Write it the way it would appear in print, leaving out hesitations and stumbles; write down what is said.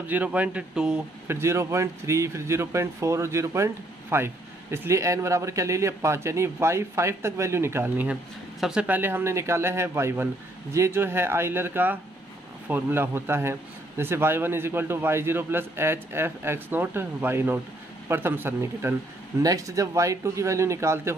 0.2, फिर 0.3, फिर 0.4 और 0.5। इसलिए n बराबर क्या ले लिया 5, यानी y5 तक वैल्यू निकालनी है। सबसे पहले हमने निकाला है y1। ये जो है आइलर का फॉर्मूला होता है, जैसे y1 is equal to y0 plus h f x naught y naught, प्रथम सन्निकटन। नेक्स्ट जब y2 की वैल्यू निकालते हो।